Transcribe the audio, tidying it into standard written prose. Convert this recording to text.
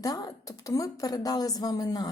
Да? Тобто ми передали з вами.